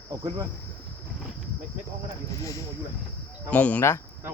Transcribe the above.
เอาขึ้นมา ไม่ต้องก็ได้พี่เอาอยู่เลย มงนะ